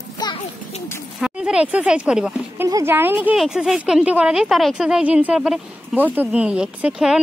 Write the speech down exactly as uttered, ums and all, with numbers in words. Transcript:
ଜିନିଷରେ ଏକ୍ସରସାଇଜ କରିବ, କିନ୍ତୁ ସେ ଜାଣିନି କି ଏକ୍ସରସାଇଜ କେମିତି କରାଯାଏ। ତାର ଏକ୍ସରସାଇଜ ଜିନିଷ ଉପରେ ବହୁତ ଇଏ ସେ ଖେଳ।